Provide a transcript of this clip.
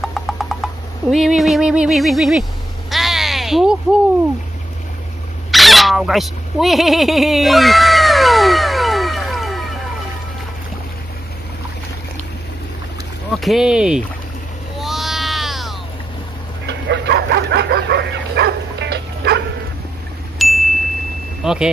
Wih, wih, wih. Wuhu. Wow guys. Wih. Oke. Wow. Oke.